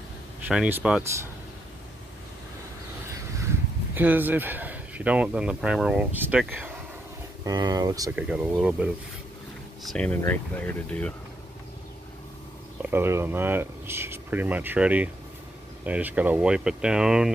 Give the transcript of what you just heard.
shiny spots. Because if you don't, then the primer won't stick. Looks like I got a little bit of sanding right there to do. But other than that, she's pretty much ready. I just gotta wipe it down.